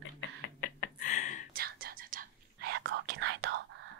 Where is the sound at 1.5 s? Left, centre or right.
Right.